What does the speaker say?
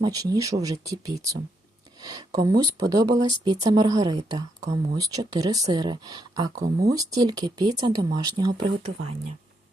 Найсмачнішу в житті піцу. Комусь подобалась піца Маргарита, комусь чотири сири, а комусь тільки піца домашнього приготування.